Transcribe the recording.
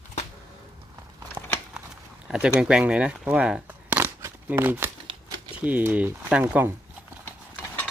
อาจจะแกว่งๆหน่อยนะ เพราะว่า ไม่มี ที่ตั้งกล้อง